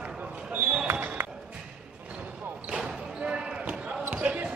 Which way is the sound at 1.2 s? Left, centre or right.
Right.